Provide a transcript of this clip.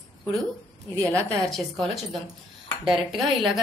ఇప్పుడు ఇది ఎలా తయారు చేసుకోవాలో చూద్దాం. డైరెక్ట్గా ఇలాగ.